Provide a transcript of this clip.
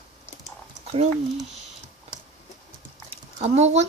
그럼 아무거나.